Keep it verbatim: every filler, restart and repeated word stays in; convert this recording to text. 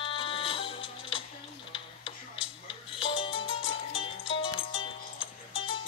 Like a HIPAA violation or? Try murder. You died in there. It takes the heart.